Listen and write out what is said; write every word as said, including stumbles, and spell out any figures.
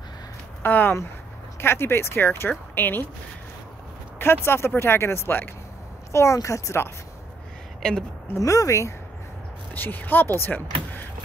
Um, Kathy Bates' character, Annie, cuts off the protagonist's leg. Full on cuts it off. In the, the movie, she hobbles him.